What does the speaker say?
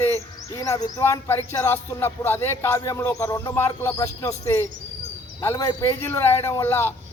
ఈయన విద్వాన్ పరీక్ష రాస్తున్నప్పుడు అదే కావ్యంలో ఒక 2 మార్కుల ప్రశ్న వస్తే 40 పేజీలు రాయడం వల్ల.